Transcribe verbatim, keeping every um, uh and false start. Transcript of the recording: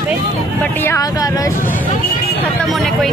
But यहाँ का rush खत्म होने कोई।